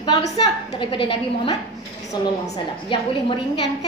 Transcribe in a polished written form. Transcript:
Paling besar daripada Nabi Muhammad sallallahu alaihi wasallam yang boleh meringankan.